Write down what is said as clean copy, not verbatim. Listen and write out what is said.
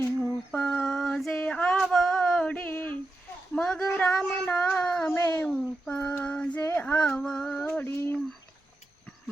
उपजे आवडी, मग राम नामे उपजे आवडी.